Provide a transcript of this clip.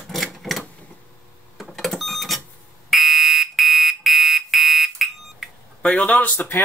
But you'll notice the